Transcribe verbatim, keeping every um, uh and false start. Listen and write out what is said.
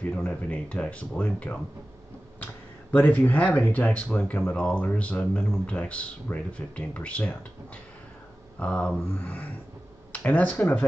You don't have any taxable income. But if you have any taxable income at all, there is a minimum tax rate of fifteen percent. Um, and that's gonna affect